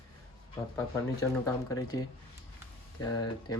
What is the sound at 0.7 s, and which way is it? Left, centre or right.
Speech, centre.